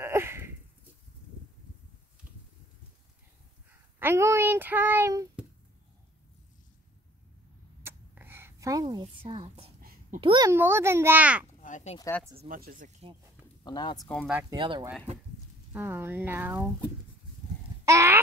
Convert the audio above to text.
I'm going in time. Finally, it stopped. Do it more than that. I think that's as much as it can. Well, now it's going back the other way. Oh, no. Ah!